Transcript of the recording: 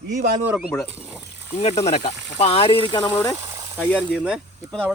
ഈ വാൽവ് തുറക്കുമ്പോൾ ഇങ്ങോട്ട് നനക്കാം. അപ്പോൾ ആ രീതിക്കാണ് നമ്മളിവിടെ കൈകാര്യം ചെയ്യുന്നത്. ഇപ്പോൾ.